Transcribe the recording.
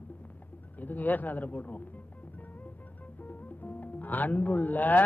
எதுக்கு ஏசுநாதரை போட்டுருவோம். அன்புள்ள.